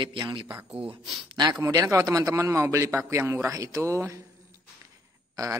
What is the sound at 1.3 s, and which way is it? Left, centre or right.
Speech, right.